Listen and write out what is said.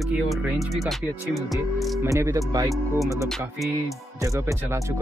है और रेंज भी काफ़ी अच्छी मिलती है। मैंने अभी तक बाइक को मतलब काफ़ी जगह पे चला चुका।